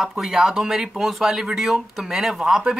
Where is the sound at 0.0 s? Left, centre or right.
Centre.